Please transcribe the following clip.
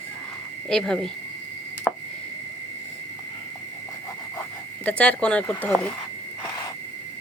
এইভাবে এটা চার কর্নার করতে হবে।